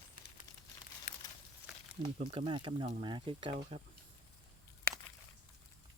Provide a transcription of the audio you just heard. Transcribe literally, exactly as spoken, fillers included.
วันนี้ผมก็มากับน้องหมาคือเก่าครับ